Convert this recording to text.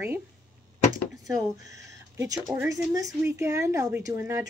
So get your orders in this weekend. I'll be doing that.